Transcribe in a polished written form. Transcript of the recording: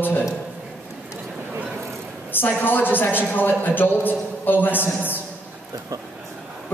Psychologists actually call it adult olescence.